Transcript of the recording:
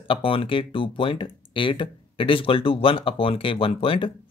Upon के 2.8, it is equal to 1 upon के 1.